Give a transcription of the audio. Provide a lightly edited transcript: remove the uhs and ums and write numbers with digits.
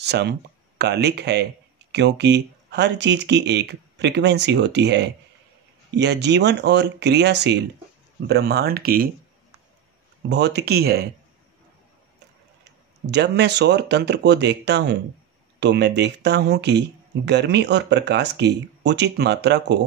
समकालिक है, क्योंकि हर चीज़ की एक फ्रीक्वेंसी होती है। यह जीवन और क्रियाशील ब्रह्मांड की भौतिकी है। जब मैं सौर तंत्र को देखता हूँ तो मैं देखता हूँ कि गर्मी और प्रकाश की उचित मात्रा को।